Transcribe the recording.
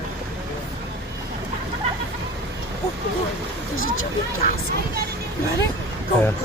Oh, look, there's a jumping castle. You ready? Go. Yeah.